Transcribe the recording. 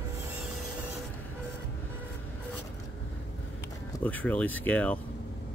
Looks really scale.